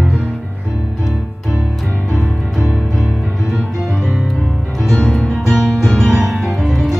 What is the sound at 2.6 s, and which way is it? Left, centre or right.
Music, centre.